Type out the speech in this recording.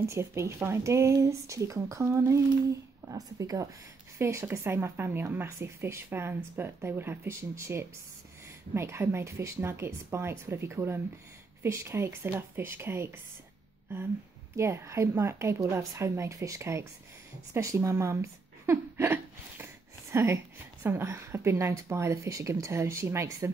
Plenty of beef ideas, chili con carne. What else have we got? Fish. Like I say, my family aren't massive fish fans, but they will have fish and chips, make homemade fish nuggets, bites, whatever you call them. Fish cakes, they love fish cakes. Yeah, Gabriel loves homemade fish cakes, especially my mum's. So I've been known to buy the fish and give them to her, and she makes them.